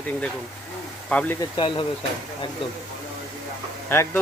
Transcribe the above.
দেখুন, পাবলিকের চাইল হবে স্যার, একদম একদম।